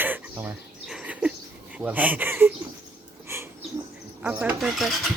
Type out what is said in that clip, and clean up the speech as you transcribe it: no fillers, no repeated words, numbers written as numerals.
ทำไม กลัวอะไร เอาไปไปไป